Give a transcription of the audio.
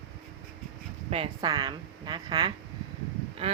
83 นะคะ